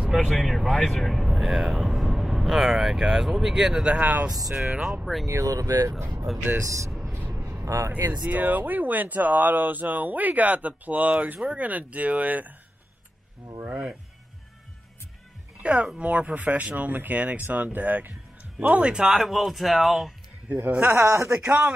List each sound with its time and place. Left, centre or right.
0.1 s speech: centre
4.0 s speech: right
4.3 s speech: centre
4.6 s speech: right
5.2 s speech: right
6.3 s speech: centre
6.6 s speech: right
8.1 s speech: right
13.7 s speech: right
15.6 s speech: centre
19.0 s speech: centre
20.4 s speech: right
20.9 s speech: right
21.3 s speech: right